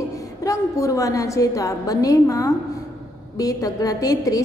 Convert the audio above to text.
રંગ પૂરવાના છે. તો આ બંનેમાં 2 તગડા 33.